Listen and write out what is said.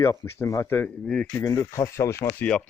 Yapmıştım. Hatta bir iki gündür kas çalışması yaptım.